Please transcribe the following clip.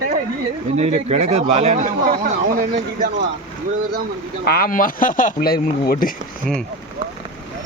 என்ன கிடக்குது பாலையான. அவனு என்ன செஞ்சுக்கிட்டானுவா? இவ்வளவு பேர் தான் பண்ணிக்கிட்டான். ஆமா, பிள்ளையார் முழுக்க போட்டு. ம்.